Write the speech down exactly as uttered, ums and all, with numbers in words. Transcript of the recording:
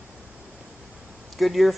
Goodyear.